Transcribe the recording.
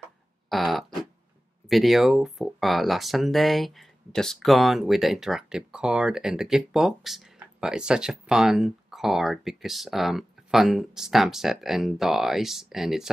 video for last Sunday, just gone with the interactive card and the gift box. But it's such a fun card because fun stamp set and dies, and it's